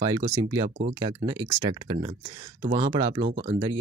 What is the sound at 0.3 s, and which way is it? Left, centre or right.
Speech, centre.